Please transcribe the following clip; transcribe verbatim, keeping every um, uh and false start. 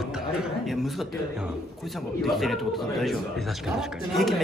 いや、難かったよ。こいつなんかできてないってことは大丈夫。え、確かに確かに。平均。